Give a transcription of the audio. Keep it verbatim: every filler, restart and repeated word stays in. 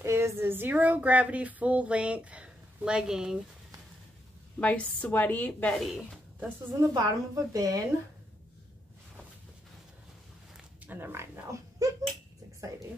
Is the Zero Gravity Full Length Legging by Sweaty Betty. This was in the bottom of a bin. And they're mine now. It's exciting.